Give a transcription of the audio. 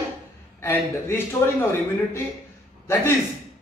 And restoring our immunity. That is.